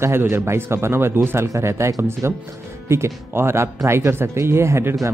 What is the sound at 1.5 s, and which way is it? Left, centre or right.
Speech, right.